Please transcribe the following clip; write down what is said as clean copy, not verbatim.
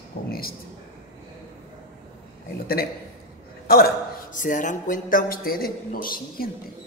Con este. Ahí lo tenemos. Ahora, se darán cuenta ustedes lo siguiente.